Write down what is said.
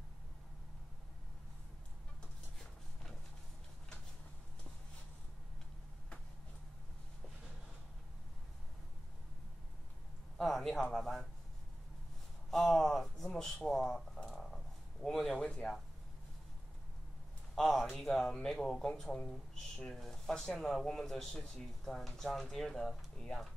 啊，你好，老板。啊，怎么说？我们有问题啊。啊，一个美国工程师发现了我们的设计跟 John Deere 的一样。